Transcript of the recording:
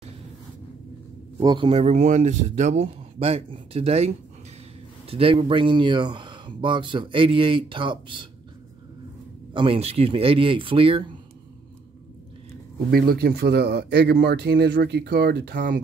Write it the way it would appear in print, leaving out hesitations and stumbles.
Welcome everyone, this is Double back today. Today we're bringing you a box of 88 Topps. I mean, excuse me, 88 Fleer. We'll be looking for the Edgar Martinez rookie card, the Tom